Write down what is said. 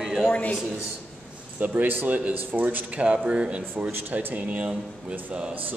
Yep, this is the bracelet is forged copper and forged titanium with